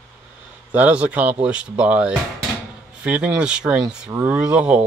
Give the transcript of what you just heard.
That is accomplished by feeding the string through the hole.